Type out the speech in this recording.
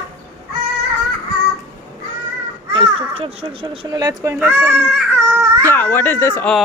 चलो चलो चलो चलो चलो, let's go in, let's go in. Yeah, what is this?